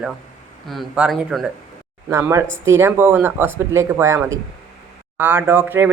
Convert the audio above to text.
പറഞ്ഞിട്ടുണ്ട്. നമ്മൾ സ്ഥിരം പോകുന്ന ഹോസ്പിറ്റലിലേക്ക് പോയാൽ മതി. ആ ഡോക്ടറെ.